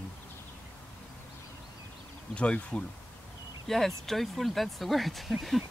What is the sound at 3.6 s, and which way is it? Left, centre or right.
Speech, centre.